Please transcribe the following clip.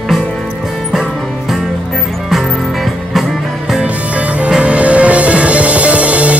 (no speech)